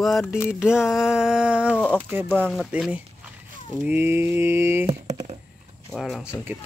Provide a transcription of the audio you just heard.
Wadidaw, oke banget ini. Wih. Wah, langsung kita.